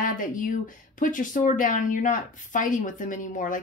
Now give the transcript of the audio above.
that you put your sword down and you're not fighting with them anymore.